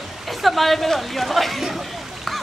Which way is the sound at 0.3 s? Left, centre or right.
Centre.